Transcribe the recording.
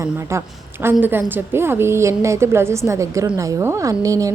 అనమాట. అందుకని చెప్పి అవి ఎన్ని అయితే బ్లౌజెస్ నా దగ్గర ఉన్నాయో అన్నీ నేను.